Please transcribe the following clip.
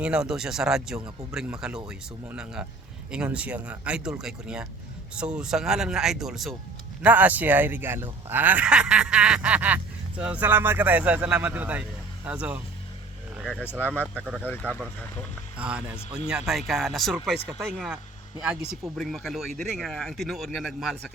Minaw daw siya sa radyo nga Pobreng Makaluoy. So mao na nga ingon siya nga idol kay ko niya. So sa ngalan nga idol, so naa siya ay regalo. So salamat ka tay, salamat ko tay. So Nagkakay salamat ako na kay tabang sa ako. Unya tay ka na surprise ka tay nga niagi si Pobreng Makaluoy diri nga ang tinuod nga nagmahal sa.